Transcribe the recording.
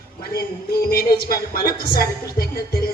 మరి మీ మేనేజ్మెంట్ మరొకసారి కృతజ్ఞత.